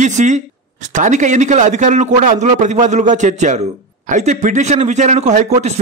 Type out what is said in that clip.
CEC, స్థానిక ఎన్నికల అధికారులను కూడా అందులో ప్రతివాదులుగా చేర్చారు. అయితే పిటిషన్ విచారణకు హైకోర్టు